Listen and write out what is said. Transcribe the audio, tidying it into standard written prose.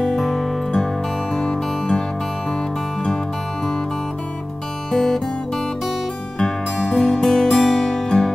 (no speech)